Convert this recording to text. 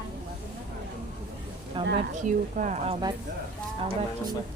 เอาบัตรคิวก็เอาบัตรคิว